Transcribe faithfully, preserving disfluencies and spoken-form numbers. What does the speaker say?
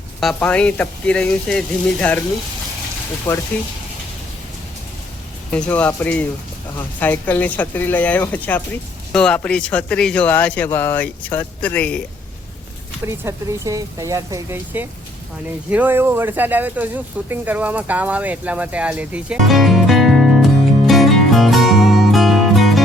આ પાણી ટપકી રહ્યું છે ધીમી ધારનું ઉપરથી. જો આપણી અ, સાયકલની છત્રી લઈ આવ્યો છે આપણી. તો આપણી છત્રી જો આ છે ભાઈ, છત્રી. આપણી છત્રી છે, તૈયાર થઈ ગઈ છે અને ઝીણો એવો વરસાદ આવે તો શું શૂટિંગ કરવામાં કામ આવે એટલા માટે આ લીધી છે.